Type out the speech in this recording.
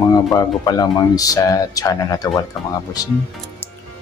Mga bago pa lamang sa channel na to, welcome mga bossing.